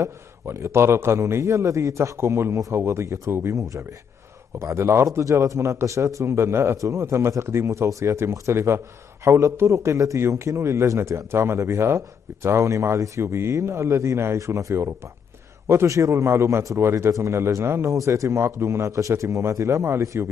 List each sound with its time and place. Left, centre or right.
0.0 s a man's voice: right